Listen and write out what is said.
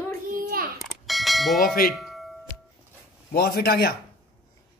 Boba Fett, Boba Fett आ गया।